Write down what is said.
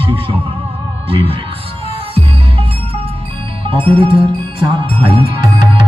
Sushovan Remix. Operator Chand Bhai.